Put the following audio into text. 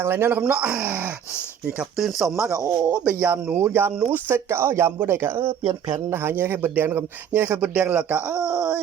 อะไรเนี่ยนะครับเนาะ นี่ครับ ตื่นเช้ามาก็ โอ้ ไปยามหนู ยามหนูเสร็จก็ ยามบ่ได้ก็เปลี่ยนแผนนะ หาแหย่ไข่มดแดงนะครับ แหย่ไข่มดแดงแล้วก็ เอ้